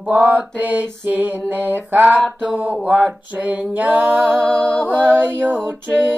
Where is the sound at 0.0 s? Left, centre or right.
Right.